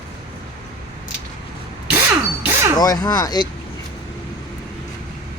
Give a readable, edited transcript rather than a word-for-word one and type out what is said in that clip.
105X.